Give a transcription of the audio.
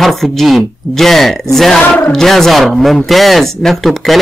حرف الجيم. جزر، جزر. ممتاز. نكتب.